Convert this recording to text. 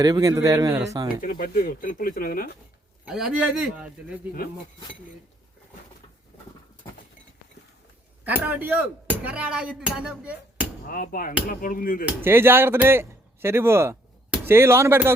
షరీఫ్కి ఎంత ధైర్యం స్వామి. చిన్న బద్ది చిన్న పుల్లు ఇచ్చిన. అది అది అది కర్ర ఒకటి కర్ర ఆడ దాని. అబ్బా, ఎంతలా పడుకుంది. చేయి జాగ్రత్తనే షరీఫ్, చేయి లోన పెట్టుకో.